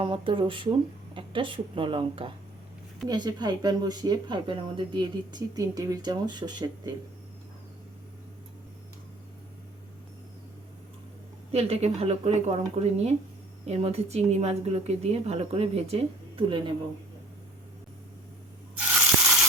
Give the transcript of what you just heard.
মতো রসুন, একটা শুকনো লঙ্কা। গ্যাসে ফ্রাই প্যান বসিয়ে ফ্রাই প্যানের মধ্যে দিয়ে দিচ্ছি 3 টেবিল চামচ সর্ষের তেল। তেলটাকে ভালো করে গরম করে নিয়ে এর মধ্যে চিংড়ি মাছগুলোকে দিয়ে ভালো করে ভেজে তুলে নেব।